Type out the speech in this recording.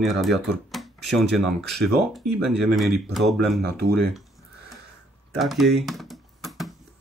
Radiator siądzie nam krzywo i będziemy mieli problem natury takiej.